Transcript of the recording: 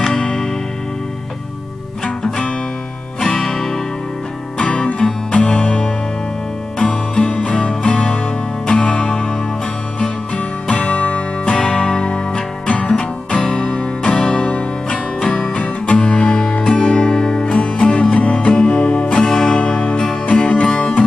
(no speech)